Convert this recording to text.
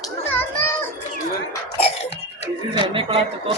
This is ಎಣ್ಣೆ ಕೊಳ.